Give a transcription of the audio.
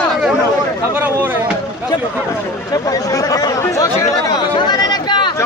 خبره وره.